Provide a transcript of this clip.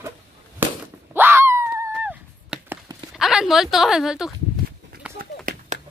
Wow! A hmanhmawh lutuk, a hmanhmawh lutuk.